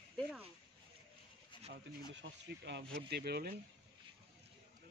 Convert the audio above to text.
Derang. তিনি কিন্তু সস্ত্রীক vote দিয়ে বেরোলেন।